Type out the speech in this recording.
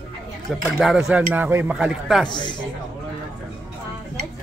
Sa pagdarasal na ako'y makaligtas.